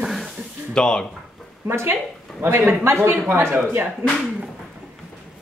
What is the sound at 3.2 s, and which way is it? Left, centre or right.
Speech, right.